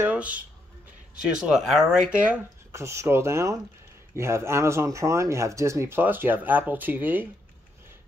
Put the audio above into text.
Shows. See this little arrow right there? Scroll down. You have Amazon Prime, you have Disney Plus, you have Apple TV.